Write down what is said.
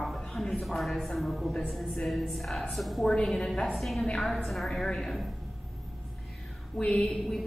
With hundreds of artists and local businesses supporting and investing in the arts in our area. We